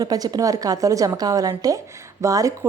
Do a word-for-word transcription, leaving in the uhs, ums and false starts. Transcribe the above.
రూపాయలు చొప్పున వారి ఖాతాలో జమ కావాలంటే వారికి.